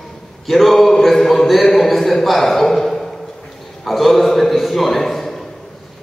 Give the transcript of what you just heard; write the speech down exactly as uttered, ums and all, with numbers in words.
Quiero responder con este párrafo a todas las peticiones.